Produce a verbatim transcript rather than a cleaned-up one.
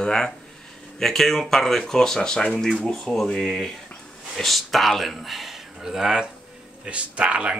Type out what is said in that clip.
¿Verdad? Y aquí hay un par de cosas. Hay un dibujo de Stalin, ¿verdad? Stalin.